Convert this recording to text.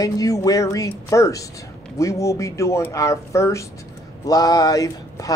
January 1st, we will be doing our first live